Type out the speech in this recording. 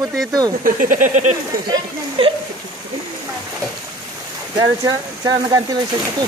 Putih itu. Cari celana ganti lagi situ.